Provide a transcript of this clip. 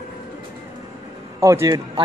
Oh, dude, I